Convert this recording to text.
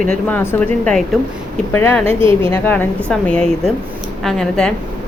പിന്നെ ഒരു മാസം ഇവിടെ ഉണ്ടായിട്ടും ഇപ്പോഴാണ് ദേവീനെ കാണാൻ എനിക്ക് സമയമായത്. അങ്ങനത്തെ.